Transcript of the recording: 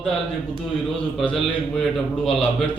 అబద్ధాలు చెబుతూ ఈరోజు ప్రజలు లేకపోయేటప్పుడు వాళ్ళ అభ్యర్థులు.